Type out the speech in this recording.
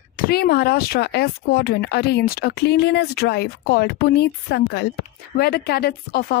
3 Maharashtra Air Squadron arranged a cleanliness drive called Puneet Sankalp, where the cadets of our